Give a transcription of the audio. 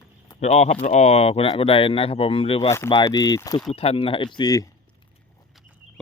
รอครับรอคุณะก็ได้นะครับผมหรือว่าสบายดีทุกท่านนะครับ FC.